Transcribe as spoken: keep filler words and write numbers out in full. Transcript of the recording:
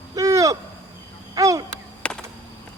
Left. Out.